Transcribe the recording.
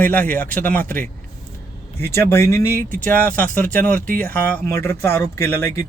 महिला आहे अक्षता म्हात्रे, हिच्या बहिणीनी तिच्या सासरच्यांवरती हा मर्डरचा आरोप केलेला आहे की.